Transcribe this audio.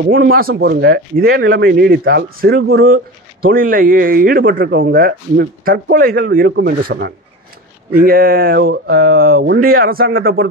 3 மாதம் பொறுங்க, இதே நிலைமை நீடித்தால் சிறு குறு தொழிலில் ஈடுபட்டிருக்கவங்க தற்கொலைகள் இருக்கும் என்று சொன்னாங்க. இங்கே ஒன்றிய அரசாங்கத்தை பொறுத்த.